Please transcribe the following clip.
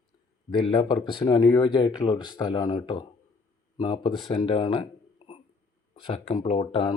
ഇതെല്ലാ പർപ്പസിനും അനുയോജ്യമായിട്ടുള്ള ഒരു സ്ഥലമാണ് കേട്ടോ. 40 സെൻറ്റാണ്, സെക്കൻഡ് പ്ലോട്ടാണ്.